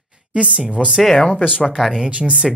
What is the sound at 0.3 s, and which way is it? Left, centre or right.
Speech, right.